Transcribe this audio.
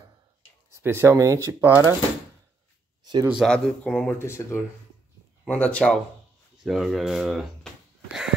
Especialmente para ser usado como amortecedor. Manda tchau. Tchau, galera.